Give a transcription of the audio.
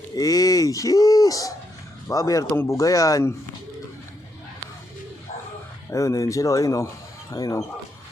Eh, sheesh. Babertong Bugayan. Ayun, ayun sila, ayun oh. Ayun oh.